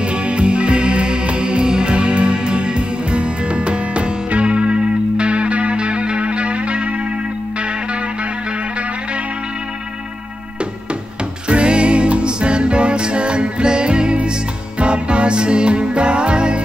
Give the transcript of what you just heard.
Trains and boats and planes are passing by.